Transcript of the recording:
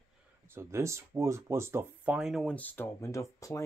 So this was the final installment of